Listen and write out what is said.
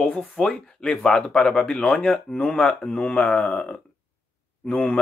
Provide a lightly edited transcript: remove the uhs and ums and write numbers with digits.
Povo foi levado para a Babilônia numa